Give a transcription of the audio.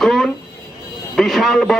এখন বিশাল।